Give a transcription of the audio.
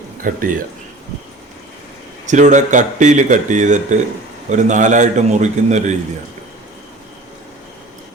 Cut ചെയ്യുക. ഇച്ചിരി കൂടെ കട്ടിയിൽ കട്ട് ചെയ്തിട്ട് ഒരു നാലായിട്ട് മുറിക്കുന്നൊരു രീതിയുണ്ട്.